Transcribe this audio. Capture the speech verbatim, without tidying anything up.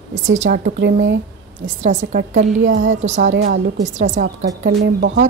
इसे चार टुकड़े में इस तरह से कट कर लिया है। तो सारे आलू को इस तरह से आप कट कर लें। बहुत।